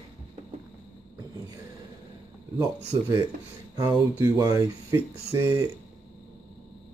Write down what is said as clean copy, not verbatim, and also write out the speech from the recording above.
Lots of it. How do I fix it?